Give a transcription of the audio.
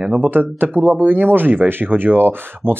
No bo te pudła były niemożliwe, jeśli chodzi o moc.